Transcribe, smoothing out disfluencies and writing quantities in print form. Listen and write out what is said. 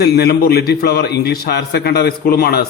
Nilambur little flower English higher secondary സ്കൂളുമാണ്.